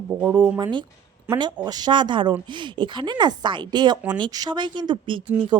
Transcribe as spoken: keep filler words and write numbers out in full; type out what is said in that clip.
বড়, মানে মানে অসাধারণ। এখানে না সাইডে অনেক সবাই কিন্তু পিকনিকও।